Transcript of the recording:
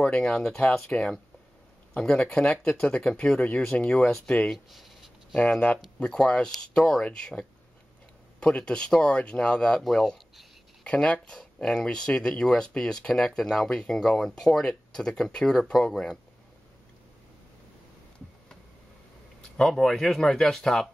Recording on the Tascam. I'm going to connect it to the computer using USB, and that requires storage. I put it to storage. Now that will connect, and we see that USB is connected. Now we can go and port it to the computer program. Oh boy, here's my desktop.